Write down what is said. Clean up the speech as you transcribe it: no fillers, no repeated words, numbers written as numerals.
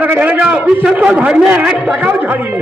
টাকা ঝেড়ে যাও। বিশ্বাস কর ভাগ্নে, এক টাকাও ঝাড়িনি।